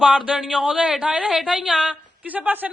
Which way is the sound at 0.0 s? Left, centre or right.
Centre.